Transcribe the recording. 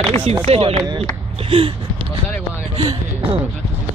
Re sincero era el Contale cuando le contaste.